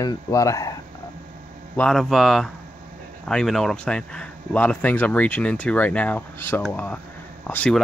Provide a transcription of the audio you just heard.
A lot of I don't even know what I'm saying. A lot of things I'm reaching into right now. So I'll see what